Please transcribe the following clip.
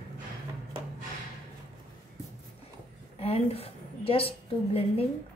And just to blending.